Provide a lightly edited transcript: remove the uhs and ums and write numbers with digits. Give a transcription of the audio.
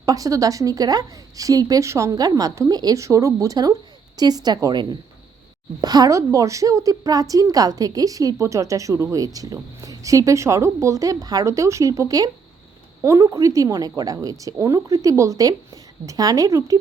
পাশ্চাত্য দার্শনিকেরা শিল্পের সংজ্ঞার মাধ্যমে এর স্বরূপ বোঝানোর চেষ্টা করেন। ভারতবর্ষে অতি প্রাচীনকাল থেকেই শিল্পচর্চা শুরু হয়েছিল। শিল্পের স্বরূপ বলতে ভারতেও শিল্পকে অনুকৃতি মনে করা হয়েছে। অনুকৃতি বলতে ধ্যানের রূপটি।